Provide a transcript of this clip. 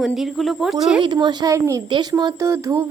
মন্দিরগুলো পড়ছে। পুরোহিত মশাইয়ের নির্দেশ মতো ধূপ।